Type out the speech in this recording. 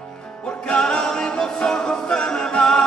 Porque al abrir los ojos te me vas.